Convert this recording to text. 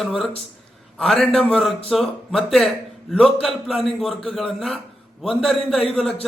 Works, R&M works ಮತ್ತು local planning ವರ್ಕ್ಗಳನ್ನು 1ರಿಂದ 5 lakh.